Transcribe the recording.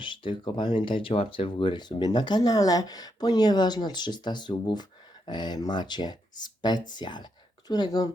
Tylko pamiętajcie o łapce w górę sobie na kanale, ponieważ na 300 subów macie specjal, którego